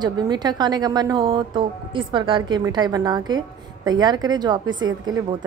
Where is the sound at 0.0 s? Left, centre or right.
Centre.